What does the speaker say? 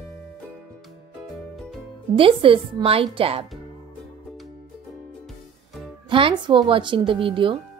This is my tab. Thanks for watching the video.